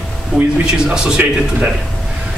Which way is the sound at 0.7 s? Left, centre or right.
Centre.